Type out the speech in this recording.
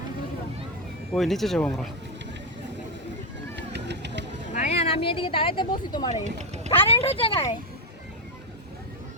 ওই নিচে যাবো আমরা। মায়ান, আমি এদিকে দাঁড়াইতে বলছি তোমারে, কারেন্ট হচ্ছে জায়গায়।